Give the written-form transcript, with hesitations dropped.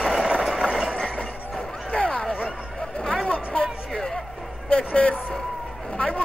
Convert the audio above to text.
Get out of here. I will torch you, bitches. I will.